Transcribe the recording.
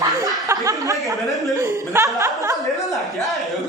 लेकिन मैं क्या, मैंने ले लूं, मैंने बोला, आप ले लेना, क्या है।